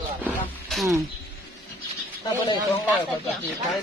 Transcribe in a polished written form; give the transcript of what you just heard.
ถ้าบ่ได้200ข้อยก็สิขาย